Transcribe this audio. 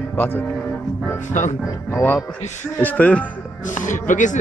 Warte. Hau ab. Ich film. Vergiss.